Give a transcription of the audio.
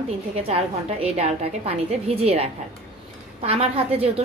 3 থেকে 4 ঘন্টা এই ডালটাকে পানিতে ভিজিয়ে রাখার। তো আমার হাতে যেহেতু